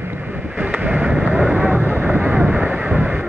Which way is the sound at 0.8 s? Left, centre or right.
Right.